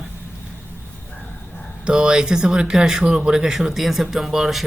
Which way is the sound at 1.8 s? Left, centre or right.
Centre.